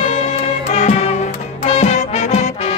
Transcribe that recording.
(no speech)